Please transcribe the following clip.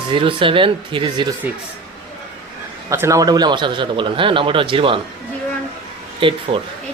07306। আচ্ছা, নাম্বারটা বলে আমার সাথে সাথে বলেন। হ্যাঁ, নাম্বারটা 01 84।